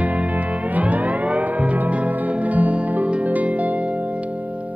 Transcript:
(no speech)